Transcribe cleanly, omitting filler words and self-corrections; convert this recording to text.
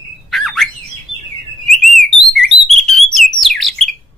(no speech)